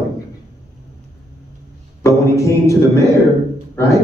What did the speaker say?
But when it came to the mayor, right?